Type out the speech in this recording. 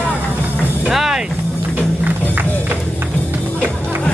Nice.